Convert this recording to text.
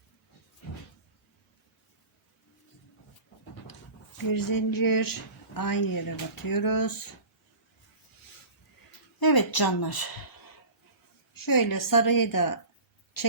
Bir zincir, aynı yere batıyoruz. Evet canlar. Şöyle sarıyı da